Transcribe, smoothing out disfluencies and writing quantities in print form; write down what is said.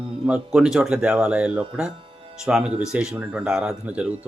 కొన్ని చోట్ల దేవాలయాల్లో కూడా స్వామికి విశేషమైనటువంటి ఆరాధన జరుగుతూ.